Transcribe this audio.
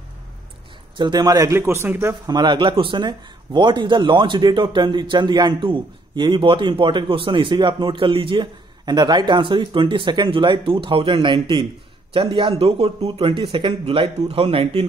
चलते हैं हमारे अगले क्वेश्चन की तरफ। हमारा अगला क्वेश्चन है, what is the launch date of Chandrayaan 2? ये भी बहुत ही इंपॉर्टेंट क्वेश्चन है, इसे भी आप नोट कर लीजिए। And the right answer is 22 July 2019। Chandrayaan 2 को 22 जुलाई 2019।